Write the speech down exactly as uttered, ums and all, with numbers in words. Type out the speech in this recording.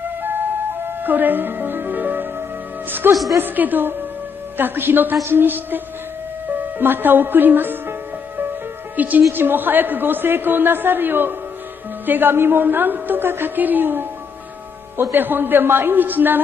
これ、少しですけど、学費の足しにして、また送ります。一日も早くご成功なさるよう、手紙もなんとか書けるよう、お手本で毎日習